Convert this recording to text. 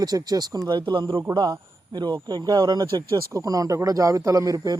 Check చేసుకున్న రైతులందరూ కూడా మీరు ఇంకా ఎవరైనా చెక్ చేసుకోకుండా ఉంటే కూడా జాబితాలో మీరు పేరు.